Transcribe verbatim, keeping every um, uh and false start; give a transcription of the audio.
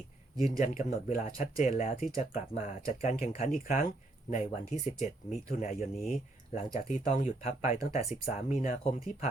ยืนยันกำหนดเวลาชัดเจนแล้วที่จะกลับมาจัดการแข่งขันอีกครั้งในวันที่ สิบเจ็ด มิถุนายนนี้ หลังจากที่ต้องหยุดพักไปตั้งแต่ สิบสาม มีนาคมที่ผ่าน